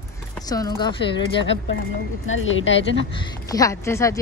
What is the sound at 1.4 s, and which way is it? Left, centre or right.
A woman's voice, left.